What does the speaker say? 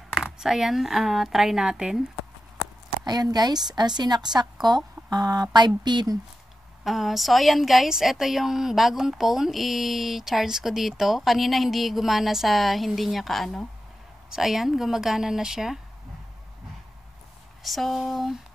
So, ayan, try natin. Ayan guys, sinaksak ko, 5 pin. So, ayan guys, ito yung bagong phone, i-charge ko dito. Kanina hindi gumana sa hindi niya kaano. So, ayan, gumagana na siya. So,